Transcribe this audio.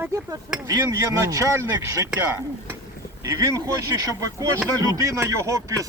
Він є начальник життя. І він хоче, щоб кожна людина його пізнала.